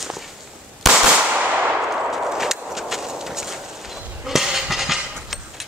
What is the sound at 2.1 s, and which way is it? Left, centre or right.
Horse, centre.